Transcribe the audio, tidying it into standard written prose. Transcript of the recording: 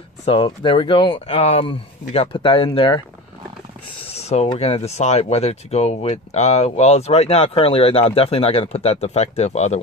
So there we go. We got to put that in there. So we're gonna decide whether to go with, well, it's right now, currently right now, I'm definitely not gonna put that defective other